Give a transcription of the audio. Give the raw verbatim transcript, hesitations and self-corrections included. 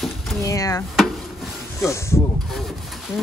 Yeah. It's good. It's a little cold.